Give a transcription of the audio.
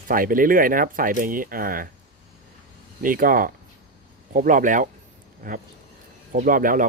ใส่ไปเรื่อยๆนะครับ ใส่ไปอย่างนี้ นี่ก็ ครบรอบแล้ว นะครับ ครบรอบแล้วเรา